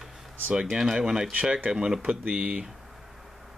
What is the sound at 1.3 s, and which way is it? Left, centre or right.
Speech, right.